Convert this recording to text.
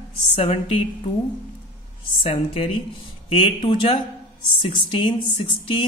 72, 7 carry, 8 2 जा 16, 16।